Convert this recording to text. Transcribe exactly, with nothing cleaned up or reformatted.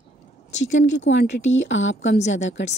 Chicken की quantity आप कम ज़्यादा कर सकते।